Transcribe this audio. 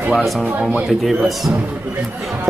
Capitalize on what they gave us.